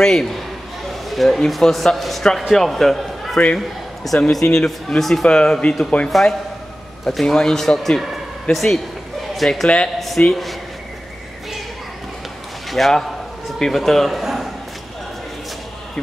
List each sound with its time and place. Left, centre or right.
0.0 s a man's voice: centre
6.0 s speech: centre
12.7 s speech: centre